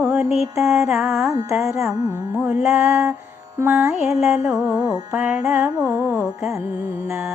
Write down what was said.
నితరాంతరమ్ముల మాయలలో పడవో కన్నా.